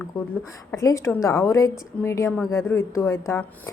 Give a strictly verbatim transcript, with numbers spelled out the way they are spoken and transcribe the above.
ಕೂದಲು. ಅಟ್ಲೀಸ್ಟ್ ಒಂದು average medium ಆಗಾದರೂ ಇತ್ತು, ಆಯಿತಾ.